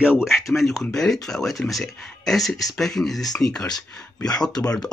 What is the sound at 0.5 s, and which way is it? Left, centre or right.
Speech, centre.